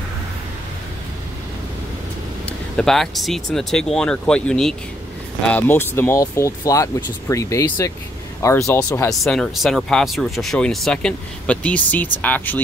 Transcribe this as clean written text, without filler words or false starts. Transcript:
The back seats in the Tiguan are quite unique. Most of them all fold flat, which is pretty basic. Ours also has center pass-through, which I'll show you in a second. But these seats actually